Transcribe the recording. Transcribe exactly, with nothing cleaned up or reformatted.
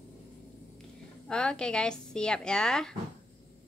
Oke guys, siap ya.